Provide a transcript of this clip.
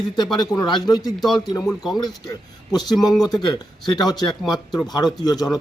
দিতে পারে কোনো রাজনৈতিক দল তৃণমূল কংগ্রেসকে পশ্চিমবঙ্গ থেকে, সেটা হচ্ছে একমাত্র ভারতীয় জনতা।